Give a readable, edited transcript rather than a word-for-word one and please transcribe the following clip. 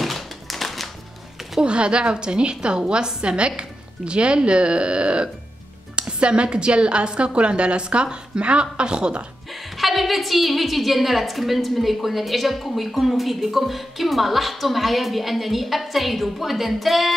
وهذا عاوتاني حتى هو السمك ديال الاسكا كولاند الاسكا مع الخضر. حبيباتي الفيديو ديالنا راه تكمل، نتمنى يكون إعجابكم ويكون مفيد لكم. كما لاحظتوا معايا بأنني ابتعد بعدا.